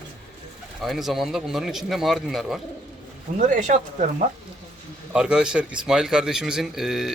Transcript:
Aynı zamanda bunların içinde Mardinler var. Bunları eşe attıklarım var. Arkadaşlar, İsmail kardeşimizin